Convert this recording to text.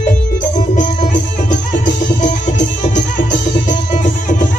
(no speech)